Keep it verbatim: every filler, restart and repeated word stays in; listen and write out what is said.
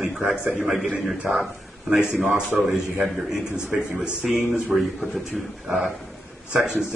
Any cracks that you might get in your top. The nice thing also is you have your inconspicuous seams where you put the two uh, sections.